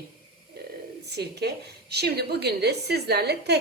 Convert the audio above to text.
sirke. Şimdi bugün de sizlerle tek